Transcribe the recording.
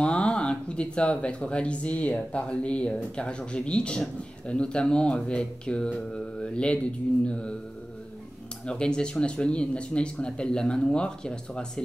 Un coup d'État va être réalisé par les Karađorđević, notamment avec l'aide d'une organisation nationaliste qu'on appelle la Main Noire, qui restera